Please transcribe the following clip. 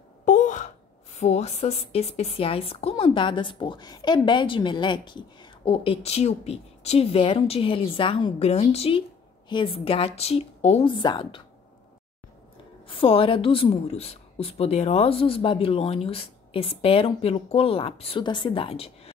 Por forças especiais comandadas por Ebed-Meleque, o etíope, tiveram de realizar um grande resgate ousado. Fora dos muros, os poderosos babilônios esperam pelo colapso da cidade.